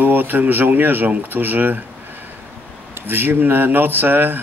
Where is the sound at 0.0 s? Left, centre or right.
Right.